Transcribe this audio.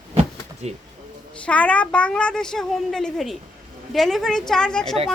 জি। সারা বাংলাদেশে home delivery, delivery charge 100।